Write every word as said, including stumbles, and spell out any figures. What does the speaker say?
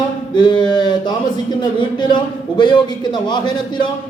ഏ, താമസിക്കുന്ന വീട്ടിലോ ഉപയോഗിക്കുന്ന വാഹനത്തിലോ.